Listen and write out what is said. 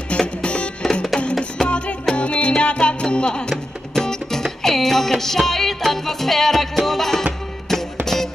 Она смотрит на меня так глупо, ее качает атмосфера клуба.